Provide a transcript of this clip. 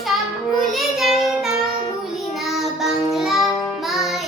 সব ভুলে যাই তাও ভুলি না বাংলা।